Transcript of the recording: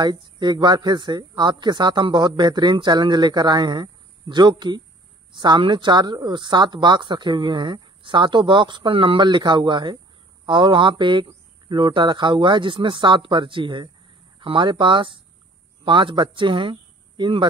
एक बार फिर से आपके साथ हम बहुत बेहतरीन चैलेंज लेकर आए हैं, जो कि सामने 4-7 बॉक्स रखे हुए हैं। सातों बॉक्स पर नंबर लिखा हुआ है और वहाँ पे एक लोटा रखा हुआ है जिसमें 7 पर्ची है। हमारे पास 5 बच्चे हैं। इन।